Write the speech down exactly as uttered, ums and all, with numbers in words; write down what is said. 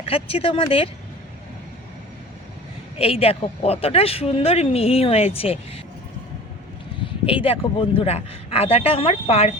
দেখাচ্ছি তোমাদের। এই দেখো কতটা সুন্দর মিহি হয়েছে। এই দেখো বন্ধুরা, আদাটা আমার পারফেক্ট।